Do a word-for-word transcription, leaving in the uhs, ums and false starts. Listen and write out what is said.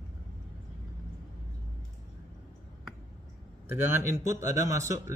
Tegangan input ada masuk.